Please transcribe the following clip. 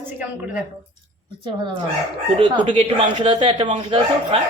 কেমন করে দেখো। হচ্ছে ভালো ভালো। কুটুকে একটু মাংস দাও তো, একটা মাংস দাও তো, খা।